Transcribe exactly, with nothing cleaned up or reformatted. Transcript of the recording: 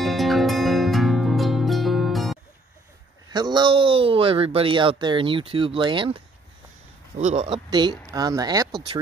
Hello, everybody out there in YouTube land. A little update on the apple tree.